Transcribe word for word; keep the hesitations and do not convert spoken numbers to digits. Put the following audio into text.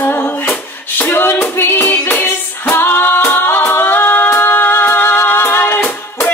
Shouldn't be this hard.